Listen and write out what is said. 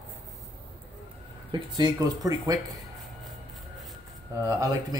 So you can see it goes pretty quick. I like to make